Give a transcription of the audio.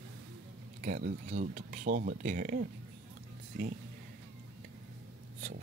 Got his little diploma there. See? So.